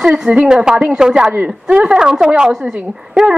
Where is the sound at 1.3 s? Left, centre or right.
Right.